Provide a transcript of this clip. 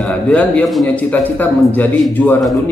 Dan dia punya cita-cita menjadi juara dunia.